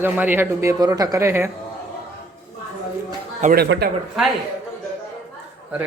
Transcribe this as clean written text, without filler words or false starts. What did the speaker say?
મારી હાટુ બે પરોઠા કરે છે. આપણે ફટાફટ ખાઈ. અરે.